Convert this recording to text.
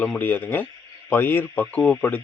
முடியாதுங்க. பயிர் பக்குவப்படுத்தி.